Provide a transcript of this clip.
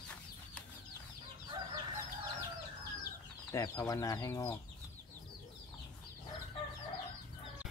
แต่ภาวนาให้งอก